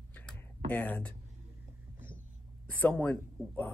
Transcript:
And someone